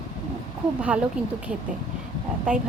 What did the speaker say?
খুব ভালো কিন্তু খেতে। তাই।